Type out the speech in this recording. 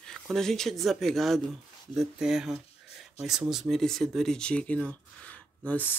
Quando a gente é desapegado da terra, nós somos merecedores dignos, nós.